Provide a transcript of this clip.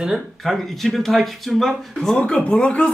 Senin? Kanka 2000 takipçim var. Kanka para.